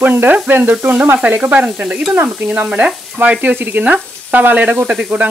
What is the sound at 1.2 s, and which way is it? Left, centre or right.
Speech, right.